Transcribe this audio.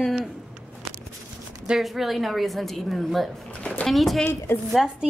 There's really no reason to even live. And you take zesty.